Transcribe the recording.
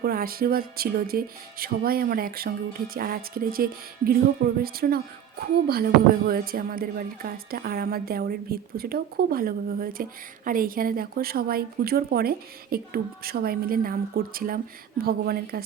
আশীর্বাদ ছিল যে সবাই আমরা একসঙ্গে উঠেছি। আর আজকের এই যে গৃহপ্রবেশ ছিল না, খুব ভালোভাবে হয়েছে আমাদের বাড়ির কাজটা। আর আমার দেওরের ভিত পুজোটাও খুব ভালোভাবে হয়েছে। আর এইখানে দেখো সবাই পুজোর পরে একটু সবাই মিলে নাম করছিলাম ভগবানের কাছ।